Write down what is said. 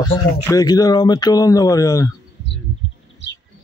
Belki de rahmetli olan da var yani.